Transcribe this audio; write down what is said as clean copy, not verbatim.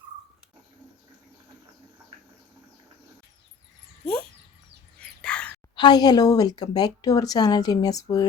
Hi hello, welcome back to our channel Ramya's World.